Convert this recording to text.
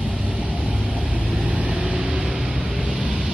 (no speech)